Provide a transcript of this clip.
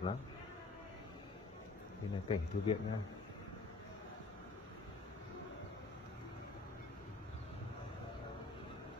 Lắm. Đây là cảnh thư viện nhá.